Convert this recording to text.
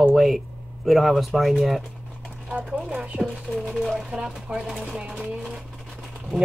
Oh wait, we don't have a spine yet. Can we not show this to the video or cut out the part that has Naomi in it?